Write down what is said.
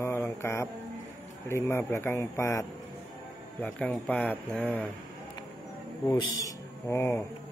Oh, lengkap. 5 belakang 4. Belakang 4. Nah. Push. Oh.